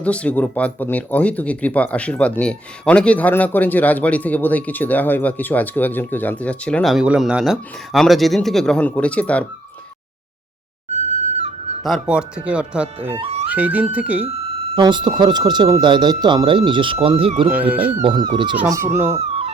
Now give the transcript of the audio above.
শ্রী গুরু পাদপদ্মের অহেতুকী কৃপা আশীর্বাদ নিয়ে। অনেকেই ধারণা করেন যে রাজবাড়ি থেকে বোধহয় কিছু দেওয়া হয় বা কিছু, আজকেও একজন কেউ জানতে চাচ্ছিলেন, আমি বললাম না না, আমরা যেদিন থেকে গ্রহণ করেছি তারপর থেকে, অর্থাৎ সেই দিন থেকেই সমস্ত খরচ খরচা এবং দায় দায়িত্ব আমরাই নিজ স্কন্ধে গুরু কৃপায় বহন করে চলেছি। সম্পূর্ণ।